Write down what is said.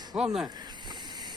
Главное.